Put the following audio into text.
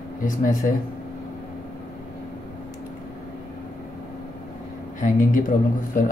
जिसमें से हैंगिंग की प्रॉब्लम को।